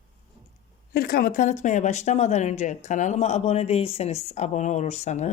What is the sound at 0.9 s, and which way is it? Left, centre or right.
Speech, left.